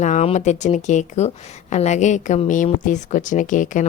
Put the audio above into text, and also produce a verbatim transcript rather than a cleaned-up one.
అమ్మ తెచ్చిన కేకు, అలాగే ఇక మేము తీసుకొచ్చిన కేక్.